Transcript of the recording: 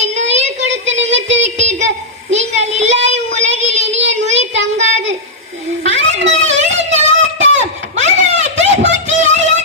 உயிர் கொடுத்து நிமித்து விட்டீர்கள். நீங்கள் இல்லா உலகில் இனி என் உயிர் தங்காது. அரண்மனை இடிந்து விழட்டும், மதுரை தீப்பற்றி.